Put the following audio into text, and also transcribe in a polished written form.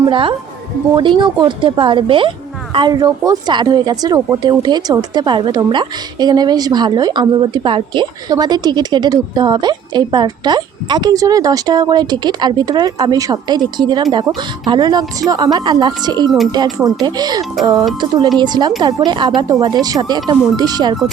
তোমরা বোর্ডিংও করতে পারবে। আর রোপও স্টার্ট হয়ে গেছে, রোপোতে উঠে চড়তে পারবে তোমরা। এখানে বেশ ভালোই অমরাবতী পার্কে তোমাদের টিকিট কেটে ঢুকতে হবে এই পার্কটায়। এক একজনের 10 টাকা করে টিকিট। আর ভিতরে আমি সবটাই দেখিয়ে দিলাম, দেখো ভালো লাগছিলো আমার। আর লাস্টে এই নন্টে আর ফোনটে তো তুলে নিয়েছিলাম। তারপরে আবার তোমাদের সাথে একটা মন্দির শেয়ার করছি।